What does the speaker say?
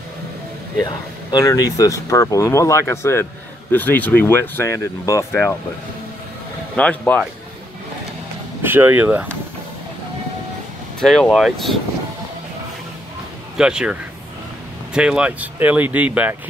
Yeah, underneath this purple. And well, like I said, this needs to be wet sanded and buffed out, but nice bike. Show you the tail lights. Got your tail lights LED back.